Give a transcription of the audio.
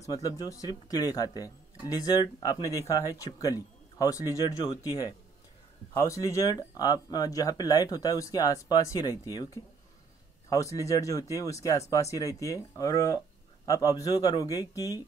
मतलब जो सिर्फ कीड़े खाते हैं। लिजर्ड आपने देखा है, छिपकली, हाउस लिजर्ड जो होती है, हाउस लिजर्ड आप जहाँ पे लाइट होता है उसके आसपास ही रहती है। Okay, house lizard जो होती है उसके आसपास ही रहती है। और आप ऑब्जर्व करोगे कि